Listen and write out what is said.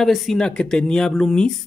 Vecina que tenía Blue Mist.